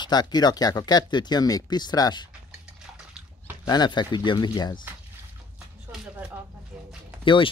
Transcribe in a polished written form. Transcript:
Tehát kirakják a kettőt, jön még pisztrás. Le ne feküdjön, vigyázz. Jó, és